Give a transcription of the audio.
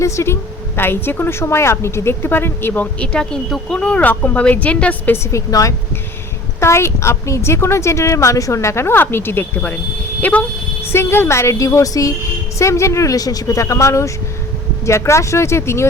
Reading, তাই যে কোনো সময় আপনি এটি দেখতে পারেন এবং এটা কিন্তু কোনো রকমভাবে জেন্ডার স্পেসিফিক নয়, তাই আপনি যে কোনো জেন্ডারের মানুষ হন না কেন আপনি এটি দেখতে পারেন। এবং single, married, divorcee, same gender রিলেশনশিপে থাকা মানুষ, যার ক্রাশ রয়েছে তিনিও।